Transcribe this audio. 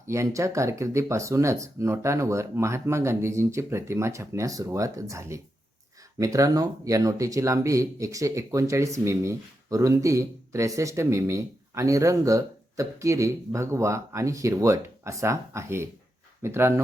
यांच्या कारकिर्दीपासूनच नोटांवर महात्मा गांधीजींची प्रतिमा छापण्यास सुरुवात झाली. मित्रांनो, या नोटेची लांबी 139 मिमी, रुंदी 63 मिमी आणि रंग तपकिरी, भगवा आणि हिरवट असा आहे. मित्रांनो.